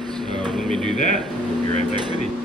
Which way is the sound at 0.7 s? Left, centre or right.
Centre.